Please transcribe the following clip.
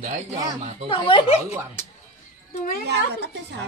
Để cho mà tôi thấy cái lỗi của anh. Tôi biết đó. Tách cái sợi.